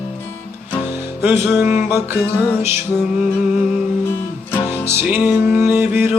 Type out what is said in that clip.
Hüzün bakışlım, seninle bir.